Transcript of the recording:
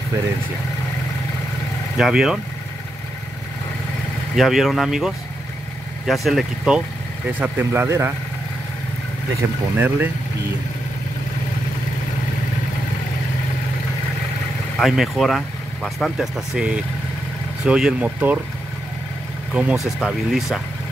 Diferencia. ¿Ya vieron? ¿Ya vieron, amigos? Ya se le quitó esa tembladera. Dejen ponerle bien. Hay mejora bastante, hasta se oye el motor cómo se estabiliza.